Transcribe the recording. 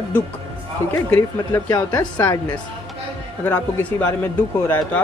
दुख, ठीक है। ग्रीफ मतलब क्या होता है? सैडनेस। अगर आपको किसी बारे में दुख हो रहा है तो आप